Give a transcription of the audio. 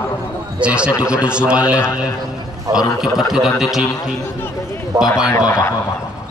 जैसे टिकट जुमाल और उनके प्रतिद्वंदी team Baba and Baba.